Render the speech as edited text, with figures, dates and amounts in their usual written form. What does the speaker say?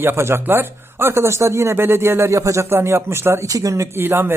Yapacaklar. Arkadaşlar, yine belediyeler yapacaklarını yapmışlar. 2 günlük ilan.